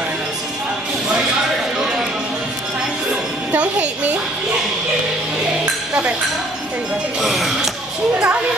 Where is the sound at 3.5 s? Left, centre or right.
Right.